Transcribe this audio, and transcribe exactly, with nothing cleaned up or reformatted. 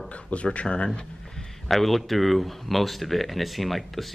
Was returned. I would look through most of it and it seemed like the